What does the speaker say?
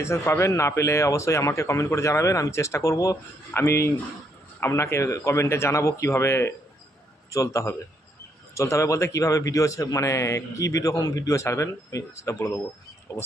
পাবেন, না পেলে অবশ্যই আমাকে কমেন্ট করে জানাবেন। আমি চেষ্টা করব, আমি আপনাকে কমেন্টে জানাবো কীভাবে চলতে হবে। চলতে হবে বলতে কীভাবে ভিডিও, মানে কী রকম ভিডিও ছাড়বেন, আমি সেটা বলে দেবো। অবশ্যই।